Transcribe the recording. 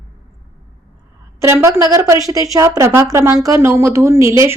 त्र्यंबक नगर परिषदेच्या प्रभाग क्रमांक 9 मधून निलेश.